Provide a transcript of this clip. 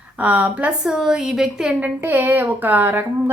Plus ఈ వ్యక్తి ఏంటంటే ఒక రకంగా.